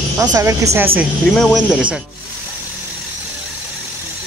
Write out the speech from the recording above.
Vamos a ver qué se hace. Primero voy a enderezar.